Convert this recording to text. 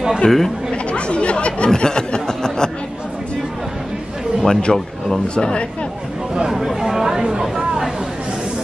Who? One jog alongside.